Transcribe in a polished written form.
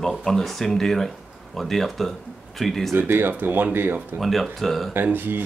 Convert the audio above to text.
About on the same day, right? Or day after, 3 days later? The day after, one day after. One day after. And he